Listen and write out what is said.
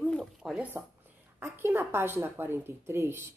Olha só. Aqui na página 43,